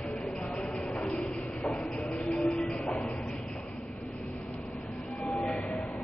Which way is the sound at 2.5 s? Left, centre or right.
Centre.